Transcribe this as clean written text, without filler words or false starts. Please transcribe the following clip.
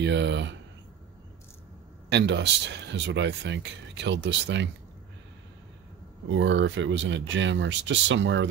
Endust is what I think killed this thing. Or if it was in a gym or just somewhere